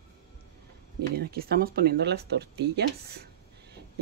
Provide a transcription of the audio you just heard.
Miren, aquí estamos poniendo las tortillas.